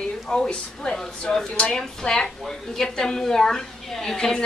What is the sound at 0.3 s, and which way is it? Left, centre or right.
A woman's voice, left.